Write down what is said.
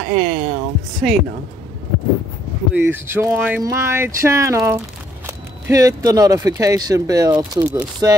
I am Tina. Please join my channel. Hit the notification bell to the